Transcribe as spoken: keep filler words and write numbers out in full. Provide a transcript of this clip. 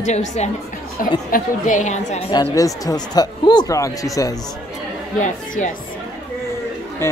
San O'Day hand sanitizer. And it is toast strong, she says. Yes, yes.